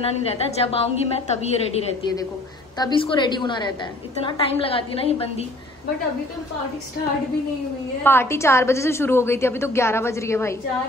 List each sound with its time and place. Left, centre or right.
0.0 s a woman's voice: left
8.0 s a woman's voice: centre